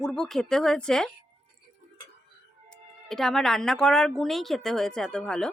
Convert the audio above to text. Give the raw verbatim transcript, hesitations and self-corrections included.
অপূর্ব খেতে হয়েছে। এটা আমার রান্না করার গুণেই খেতে হয়েছে এত ভালো।